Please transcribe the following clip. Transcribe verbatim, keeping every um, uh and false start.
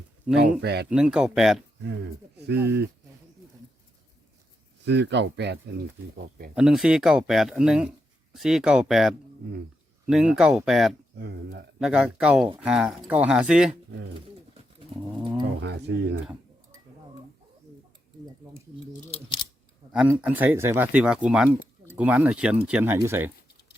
หนึ่ง เก้าแปด หนึ่งเก้าแปด อืมสี่สี่เก้าแปดอันนี้สี่เก้าแปด อันหนึ่งสี่เก้าแปดอันหนึ่งสี่เก้าแปด อืม หนึ่งเก้าแปด เออละ แล้วก็เก้าห้าเก้าห้าสี่ เออ อ๋อ เก้าห้าสี่นะ อันอันใส่ใส่ว่าที่ว่ากุมารกุมารน่ะเขียนเขียนให้อยู่ใส่